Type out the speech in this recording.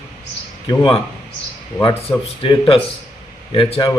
किंवा WhatsApp status याच्यावर.